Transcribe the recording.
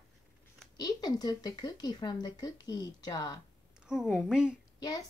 Ethan took the cookie from the cookie jar. Who, me? Yes.